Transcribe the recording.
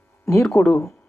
ನೀರು ಕೊಡು.